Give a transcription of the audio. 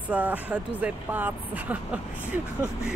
Tu sei pazza.